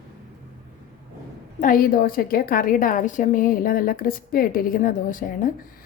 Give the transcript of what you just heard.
ഈ ദോശയ്ക്ക് കറിയുടെ ആവശ്യമേ ഇല്ല. നല്ല ക്രിസ്പി ആയിട്ടിരിക്കുന്ന ദോശയാണ്.